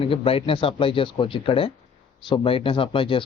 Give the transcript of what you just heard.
మనకి brightness apply చేసుకోవచ్చు ఇక్కడే. So brightness apply.